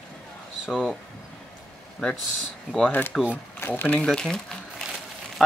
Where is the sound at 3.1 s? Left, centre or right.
Centre.